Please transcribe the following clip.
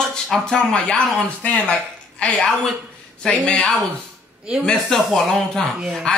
I'm talking about y'all don't understand. Like, hey, I went say, man, I was messed up for a long time. Yeah.